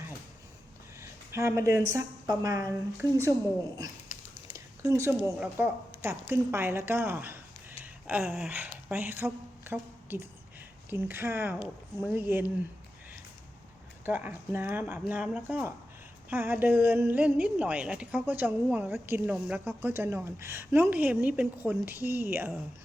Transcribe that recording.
พามาเดินสักประมาณครึ่งชั่วโมง ครึ่งชั่วโมงแล้วก็กลับขึ้นไปแล้วก็ ไปให้เขากินข้าวมื้อเย็น ก็อาบน้ำอาบน้ำแล้วก็ พาเดินเล่นนิดหน่อยแล้วที่เขาก็จะง่วงก็กินนมแล้วก็จะนอน น้องเทมนี่เป็นคนที่